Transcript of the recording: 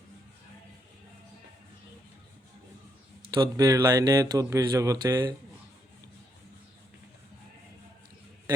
তদবির লাইনে, তদবির জগতে।